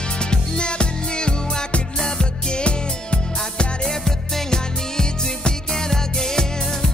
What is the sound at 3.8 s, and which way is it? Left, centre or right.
Music, centre.